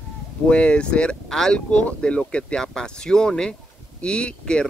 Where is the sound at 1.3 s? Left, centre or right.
Centre.